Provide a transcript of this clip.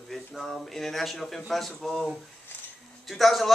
Vietnam International Film Festival 2011.